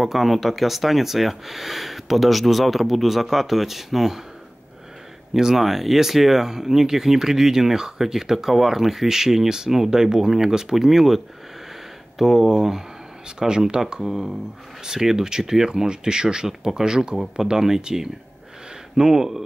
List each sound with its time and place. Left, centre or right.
0.0 s speech: centre
5.3 s speech: centre